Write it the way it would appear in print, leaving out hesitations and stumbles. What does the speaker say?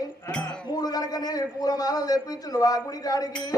మూడు కనుక నేను పూలమాలలు తెప్పించుండు ఆ గుడి కాడికి.